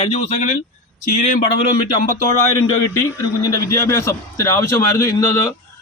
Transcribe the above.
കഴിഞ്ഞ ദിവസങ്ങളിൽ ചീരയും പടവലവും വിറ്റ് 57,000 രൂപ കിട്ടി. ഒരു കുഞ്ഞിന്റെ വിദ്യാഭ്യാസത്തിന് ആവശ്യമായിരുന്നു. ഇന്നത്.